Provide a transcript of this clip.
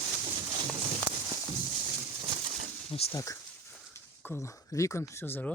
Ось так коло вікон все заросше.